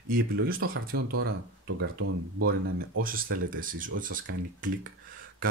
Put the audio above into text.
Οι επιλογές των χαρτιών τώρα των καρτών μπορεί να είναι όσες θέλετε εσείς, ό,τι σας κάνει κλικ.